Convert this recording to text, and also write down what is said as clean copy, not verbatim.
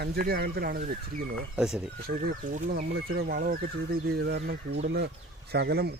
5 അടി അകലത്തിലാണ് ഇത് വെച്ചിരിക്കുന്നത്. അത് ശരി. പക്ഷേ ഇത് കൂടുതൽ നമ്മൾ ഇച്ചിരി വളമൊക്കെ ചെയ്ത് ഇത് ചെയ്ത കാരണം കൂടുതൽ ശകലം.